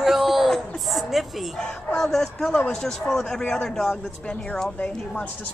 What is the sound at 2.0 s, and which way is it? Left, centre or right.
A man's voice, centre.